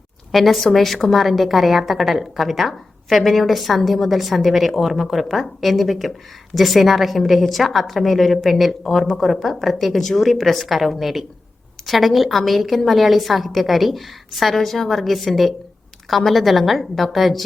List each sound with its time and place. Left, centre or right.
0.3 s a woman's voice: centre